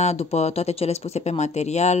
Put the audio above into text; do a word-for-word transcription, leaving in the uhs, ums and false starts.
După toate cele spuse pe material,